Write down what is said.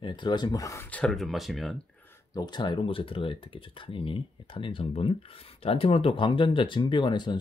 예, 들어가신 분은 차를 좀 마시면 녹차나 이런 곳에 들어가 있겠죠. 탄닌이, 탄닌 성분. 자, 안티몬은 또 광전자 증배관에서는